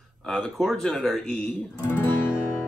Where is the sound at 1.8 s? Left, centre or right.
Left.